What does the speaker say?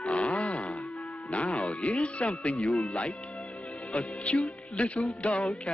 Ah, now here's something you'll like. A cute little doll.